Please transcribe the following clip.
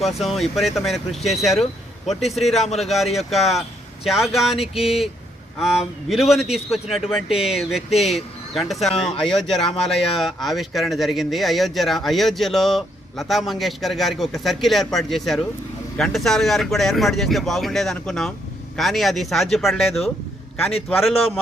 కోసం విపరీతమైన కృషి చేశారు. పొట్టి శ్రీరాములు గారి యొక్క త్యాగానికి విలువను తీసుకొచ్చినటువంటి వ్యక్తి ఘంటసాల. అయోధ్య రామాలయ ఆవిష్కరణ జరిగింది. అయోధ్యలో లతా మంగేష్కర్ గారికి ఒక సర్కిల్ ఏర్పాటు చేశారు. ఘంటసాల గారికి కూడా ఏర్పాటు చేస్తే బాగుండేది అనుకున్నాం, కానీ అది సాధ్యపడలేదు. కానీ త్వరలో.